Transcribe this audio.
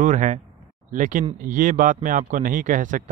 है, लेकिन ये बात मैं आपको नहीं कह सकता।